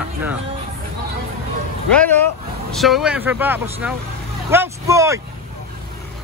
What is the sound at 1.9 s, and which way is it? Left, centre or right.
Speech, centre.